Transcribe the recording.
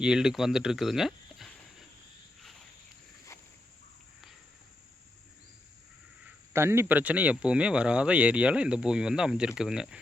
ஈல்டுக்கு வந்துட்டு இருக்குதுங்க. தண்ணி பிரச்சனை எப்போவுமே வராத ஏரியாவில் இந்த பூமி வந்து அமைஞ்சிருக்குதுங்க.